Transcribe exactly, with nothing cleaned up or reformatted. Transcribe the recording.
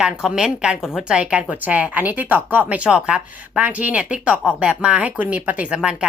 การคอมเมนต์ การกดหัวใจ การกดแชร์ อันนี้ TikTok ก็ไม่ชอบครับ บางทีเนี่ย TikTok ออกแบบมาให้คุณมีปฏิสัมพันธ์กัน